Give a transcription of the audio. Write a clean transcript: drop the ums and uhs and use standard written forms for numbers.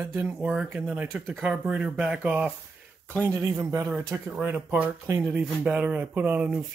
That didn't work, and then I took the carburetor back off, cleaned it even better. I took it right apart, cleaned it even better. I put on a new